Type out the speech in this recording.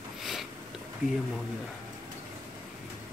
तो PM हो गया।